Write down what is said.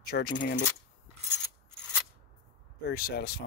Charging handle. Very satisfying.